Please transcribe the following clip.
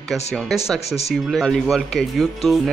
Es accesible al igual que YouTube.